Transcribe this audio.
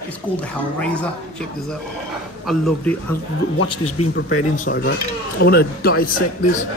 It's called the Hellraiser. Check this out. I loved it. I watched this being prepared inside, right? I want to dissect this.